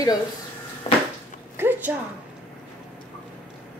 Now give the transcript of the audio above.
Good job.